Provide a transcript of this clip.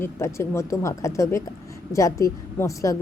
Minute 5 মতো মাখাতে হবে, যাতে মশলা।